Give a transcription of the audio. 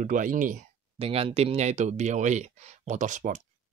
Ini dengan timnya itu BOE Motorsport.